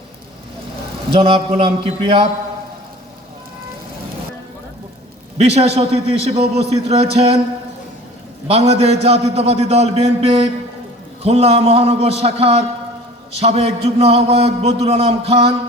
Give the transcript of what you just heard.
জনাব গোলাম কিবরিয়া। বিশেষ অতিথি হিসেবে উপস্থিত রয়েছেন বাংলাদেশ জাতীয়তাবাদী দল বিএনপি খুলনা মহানগর শাখার সাবেক যুগ্ম আহ্বায়ক বদরুল আলম খান।